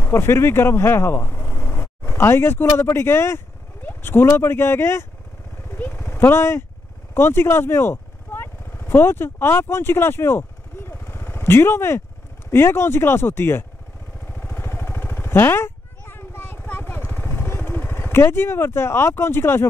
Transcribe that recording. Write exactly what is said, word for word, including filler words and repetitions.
पर फिर भी गर्म है हवा। आई गए स्कूल पढ़ी के? स्कूल पढ़ के आए के? पढ़ा है? कौन सी क्लास में हो? फोर्थ। आप कौन सी क्लास में हो? जीरो में। ये कौन सी क्लास होती है? हैं? केजी में पढ़ता है। आप कौन सी क्लास में?